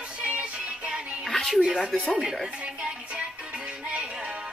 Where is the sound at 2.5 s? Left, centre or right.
Right.